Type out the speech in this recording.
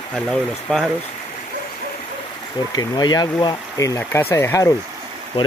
Al lado de los pájaros, porque no hay agua en la casa de Harold. Por